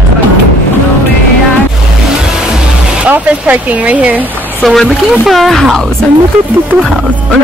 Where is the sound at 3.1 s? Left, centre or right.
Right.